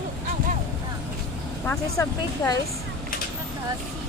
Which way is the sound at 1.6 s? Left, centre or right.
Centre.